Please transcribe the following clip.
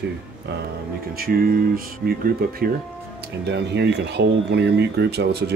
You can choose mute group up here, and down here you can hold one of your mute groups. I would suggest.